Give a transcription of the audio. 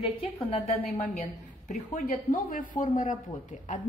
Библиотеку на данный момент приходят новые формы работы.